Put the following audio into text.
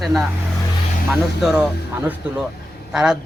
না, মানুষ ধরো, মানুষ তুলো, তারা।